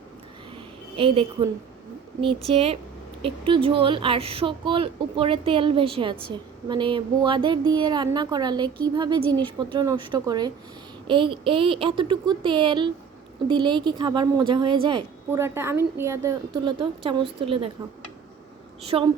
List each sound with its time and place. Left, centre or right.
0.9 s speech: centre
18.8 s speech: right